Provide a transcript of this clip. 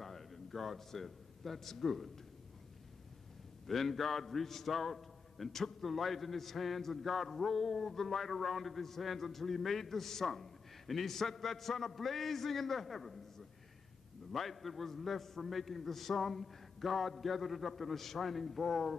And God said, "That's good." Then God reached out and took the light in his hands, and God rolled the light around in his hands until he made the sun. And he set that sun ablazing in the heavens. And the light that was left from making the sun, God gathered it up in a shining ball.